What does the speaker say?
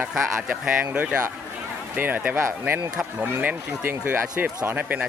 ราคาอาจจะแพงหรือจะ ดีหน่อยแต่ว่าเน้นครับผมเน้นจริง ๆ คืออาชีพสอนให้เป็นอา